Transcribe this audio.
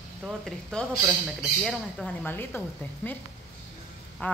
Todo tristoso, pero se me crecieron estos animalitos, usted. Mire.